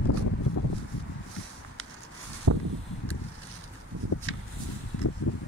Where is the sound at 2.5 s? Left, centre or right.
Right.